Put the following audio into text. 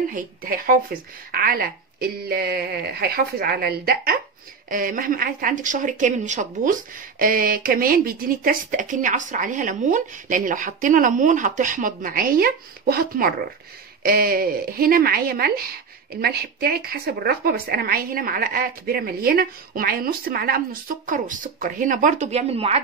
هيحافظ على الدقة، مهما قعدت عندك شهر كامل مش هتبوظ. كمان بيديني taste اكني عصر عليها ليمون، لأن لو حطينا ليمون هتحمض معايا وهتمرر. هنا معايا ملح، الملح بتاعك حسب الرغبة، بس أنا معايا هنا معلقه كبيرة مليانة، ومعايا نص معلقه من السكر، والسكر هنا برضو بيعمل معادلة.